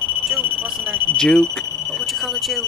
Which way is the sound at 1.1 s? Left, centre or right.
Centre.